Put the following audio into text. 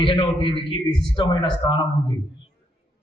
15వ తేదీకి విశిష్టమైన స్థానం ఉంది.